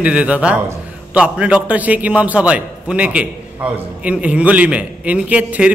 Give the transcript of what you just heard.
देता था। तो अपने डॉक्टर शेख इमाम साहब आए पुणे के, इन हिंगोली में, इनके।